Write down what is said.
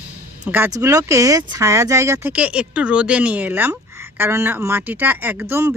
গাছগুলোকে ছায়া জায়গা থেকে একটু রোদে নিয়ে এলাম, কারণ মাটিটা একদম।